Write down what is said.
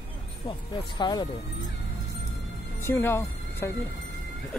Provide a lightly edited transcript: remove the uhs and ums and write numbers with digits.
哇，要拆了都，清仓拆店。